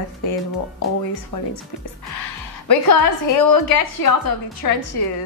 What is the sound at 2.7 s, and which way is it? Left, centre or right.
A woman's voice, left.